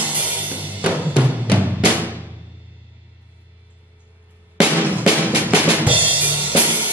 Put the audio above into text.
(no speech)